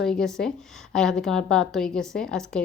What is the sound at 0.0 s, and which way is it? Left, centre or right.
A woman's voice, centre.